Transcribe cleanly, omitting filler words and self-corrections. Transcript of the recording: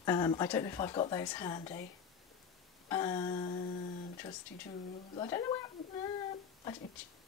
I don't know if I've got those handy. Trusty Jules. I don't know where.